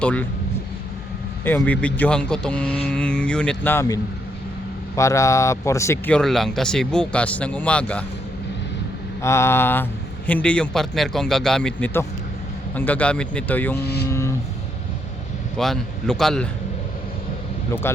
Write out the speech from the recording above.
Ayun, bibidyohan ko tong unit namin para for secure lang kasi bukas ng umaga, hindi yung partner ko ang gagamit nito. Ang gagamit nito yung kuan, lokal. Lokal.